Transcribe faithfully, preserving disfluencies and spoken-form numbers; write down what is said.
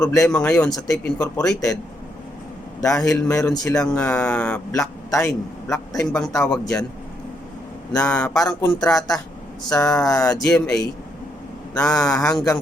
Problema ngayon sa Tape Incorporated dahil mayroon silang ah, block time. Block time bang tawag dyan? Na parang kontrata sa G M A na hanggang